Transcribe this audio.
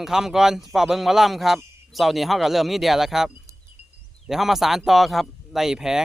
ค่ำก่อนฟ้าเบิงหมอลำครับเช้านี้เฮาก็เริ่มมีแดดแล้วครับ เดี๋ยวเฮามาสานต่อครับได้แผง